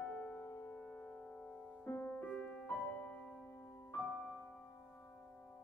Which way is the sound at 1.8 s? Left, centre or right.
Left.